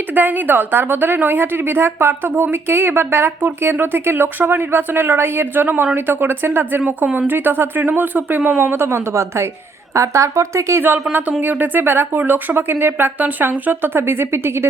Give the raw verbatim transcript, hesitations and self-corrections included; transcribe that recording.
দেয়নি দল। তার বদলে নৈহাটির বিধায়ক পার্থ ভৌমিককেই এবার ব্যারাকপুর কেন্দ্র থেকে লোকসভা নির্বাচনের লড়াইয়ের জন্য মনোনীত করেছেন রাজ্যের মুখ্যমন্ত্রী তথা তৃণমূল সুপ্রিমো মমতা বন্দ্যোপাধ্যায়। আর তারপর থেকেই জল্পনা তুঙ্গে উঠেছে ব্যারাকপুর লোকসভা কেন্দ্রের প্রাক্তন সাংসদ তথা বিজেপি টিকিটে।